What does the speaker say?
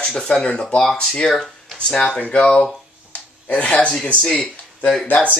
Defender in the box here, snap and go. And as you can see, that